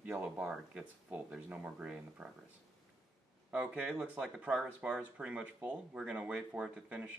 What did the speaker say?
yellow bar gets full. There's no more gray in the progress. Okay, looks like the progress bar is pretty much full. We're going to wait for it to finish